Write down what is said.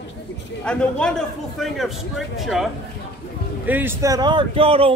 And the wonderful thing of Scripture is that our God